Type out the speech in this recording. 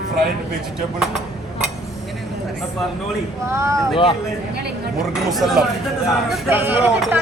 Fried vegetable. Murgh musallam.